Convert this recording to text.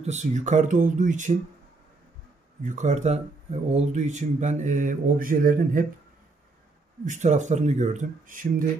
Noktası yukarıda olduğu için ben objelerin hep üst taraflarını gördüm. Şimdi.